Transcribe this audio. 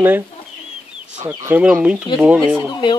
Né? Essa câmera é muito boa mesmo.